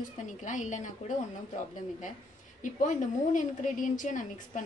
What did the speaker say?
Use பண்ணிக்கலாம், இல்லைனா கூட ஒன்றும் ப்ராப்ளம் இல்லை. இப்போ இந்த மூணு இன்க்ரீடியன்ட்ஸையும் நான் மிக்ஸ் பண்ண.